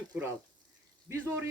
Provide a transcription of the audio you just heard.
Kural. Biz oraya